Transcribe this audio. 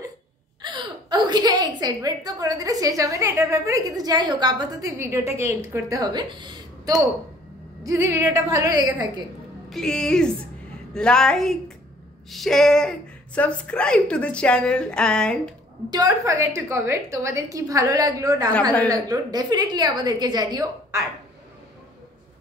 ওকে, excitement তো কোনোদিনও শেষ হবে না এটার ব্যাপারে, কিন্তু যাই হোক, আপাতত ভিডিওটাকে এন্ড করতে হবে। তো যদি ভিডিওটা ভালো লেগে থাকে, please like, share, subscribe to the channel and don't forget to comment. তোমাদের কি ভালো লাগলো, না ভালো লাগলো, ডেফিনেটলি আমাদেরকে জানিও। আর।